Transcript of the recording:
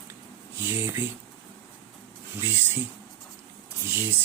AB, BC, AC.